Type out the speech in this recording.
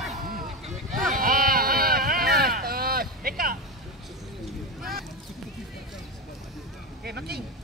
Backup. Okay, marking.